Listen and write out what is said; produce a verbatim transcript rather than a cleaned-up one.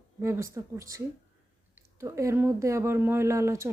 ব্যবস্থা করছি। তো এর মধ্যে আবার ময়লা আলা।